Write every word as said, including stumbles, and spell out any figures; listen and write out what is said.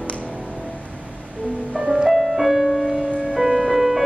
(no speech)